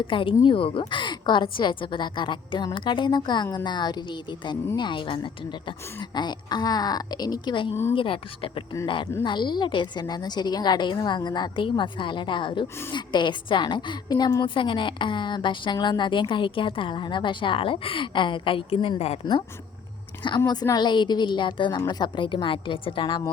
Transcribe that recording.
കരിഞ്ഞു പോകും. കുറച്ച് വെച്ചപ്പോൾ ഇതാ കറക്റ്റ് നമ്മൾ കടയിൽ നിന്നൊക്കെ വാങ്ങുന്ന ആ ഒരു രീതി തന്നെ ആയി വന്നിട്ടുണ്ട് കേട്ടോ. എനിക്ക് ഭയങ്കരമായിട്ട് ഇഷ്ടപ്പെട്ടിട്ടുണ്ടായിരുന്നു. നല്ല ടേസ്റ്റ് ഉണ്ടായിരുന്നു. ശരിക്കും കടയിൽ നിന്ന് വാങ്ങുന്ന അതേ മസാലയുടെ ആ ഒരു ടേസ്റ്റാണ്. പിന്നെ അമ്മൂസ് അങ്ങനെ ഭക്ഷണങ്ങളൊന്നും അധികം കഴിക്കാത്ത ആളാണ്. പക്ഷേ ആൾ കഴിക്കുന്നുണ്ടായിരുന്നു. അമ്മൂസിനുള്ള എരിവില്ലാത്തത് നമ്മൾ സെപ്പറേറ്റ് മാറ്റി വെച്ചിട്ടാണ്.